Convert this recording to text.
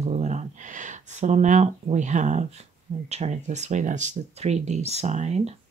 Glue it on. So now we have, I'm going to turn it this way, that's the 3D side.